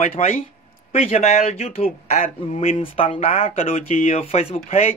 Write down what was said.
ថ្មីៗពី Channel YouTube Admin Standard ក៏ដូចជា Facebook Page។